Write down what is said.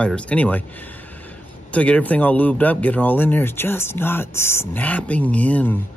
Anyway, to get everything all lubed up, get it all in there, it's just not snapping in.